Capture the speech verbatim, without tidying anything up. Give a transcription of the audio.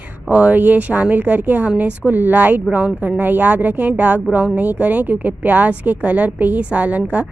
और ये शामिल करके हमने इसको लाइट ब्राउन करना है। याद रखें, डार्क ब्राउन नहीं करें क्योंकि प्याज के कलर पे ही सालन का।